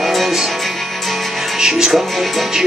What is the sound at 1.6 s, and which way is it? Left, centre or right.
Speech, centre.